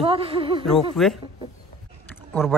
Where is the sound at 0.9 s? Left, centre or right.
Centre.